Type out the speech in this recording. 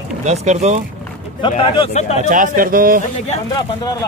10 कर दो, 50 कर दो। 15 15।